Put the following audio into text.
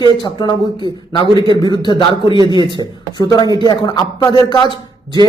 ছাত্র নাগরিকের বিরুদ্ধে দাঁড় করিয়ে দিয়েছে। সুতরাং এটি এখন আপনাদের কাজ যে।